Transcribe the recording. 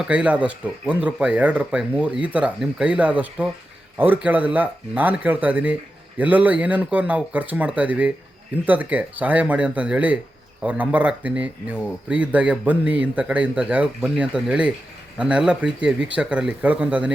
ಕೈಲಾದಷ್ಟು 1 ರೂಪಾಯಿ, 2 ರೂಪಾಯಿ, 3, ಈ ಥರ ನಿಮ್ಮ ಕೈಲಾದಷ್ಟು. ಅವ್ರು ಕೇಳೋದಿಲ್ಲ, ನಾನು ಕೇಳ್ತಾ ಇದ್ದೀನಿ. ಎಲ್ಲೆಲ್ಲೋ ಏನೇನಕ್ಕೋ ನಾವು ಖರ್ಚು ಮಾಡ್ತಾಯಿದ್ದೀವಿ, ಇಂಥದಕ್ಕೆ ಸಹಾಯ ಮಾಡಿ ಅಂತಂದು ಹೇಳಿ ಅವ್ರ ನಂಬರ್ ಹಾಕ್ತೀನಿ. ನೀವು ಫ್ರೀ ಇದ್ದಾಗೆ ಬನ್ನಿ, ಇಂಥ ಕಡೆ ಇಂಥ ಜಾಗಕ್ಕೆ ಬನ್ನಿ ಅಂತಂದು ಹೇಳಿ ನನ್ನ ಎಲ್ಲ ಪ್ರೀತಿಯ ವೀಕ್ಷಕರಲ್ಲಿ ಕೇಳ್ಕೊತಾ ಇದ್ದೀನಿ.